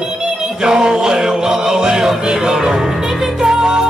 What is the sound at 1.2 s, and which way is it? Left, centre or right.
Music, centre.